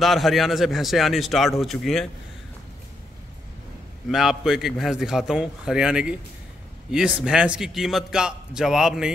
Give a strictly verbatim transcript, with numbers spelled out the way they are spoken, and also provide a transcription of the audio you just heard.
हरियाणा से भैंसें आनी स्टार्ट हो चुकी हैं। मैं आपको एक एक भैंस दिखाता हूँ हरियाणा की। इस भैंस की कीमत का जवाब नहीं।